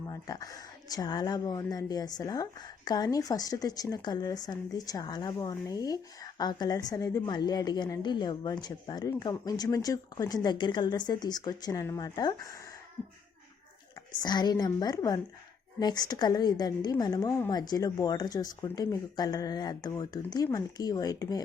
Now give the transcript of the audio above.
అనమాట. చాలా బాగుందండి అసలు. కానీ ఫస్ట్ తెచ్చిన కలర్స్ అనేది చాలా బాగున్నాయి. ఆ కలర్స్ అనేది మళ్ళీ అడిగానండి, లేవు అని చెప్పారు. ఇంకా ఇంచుమించు కొంచెం దగ్గర కలర్సే తీసుకొచ్చాను అనమాట. Sari number 1. Next colour ఇదండి. మనము మధ్యలో బార్డర్ చూసుకుంటే మీకు కలర్ అనేది అర్థమవుతుంది. మనకి వైట్.